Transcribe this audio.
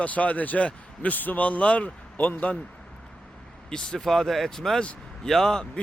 Sadece Müslümanlar ondan istifade etmez ya.